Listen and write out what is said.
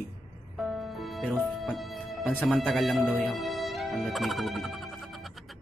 Pero pansamantagal lang daw yan hanggat may COVID.